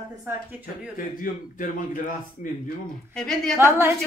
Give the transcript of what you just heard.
Zaten saat geç oluyor. Diyorum derman gider rahatsız etmeyelim diyorum ama. Ben de yatak Vallahi hiç.